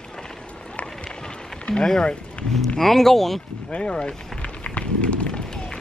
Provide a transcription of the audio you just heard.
All right. I'm going. All right.